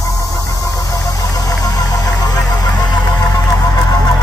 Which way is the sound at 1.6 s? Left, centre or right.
Left.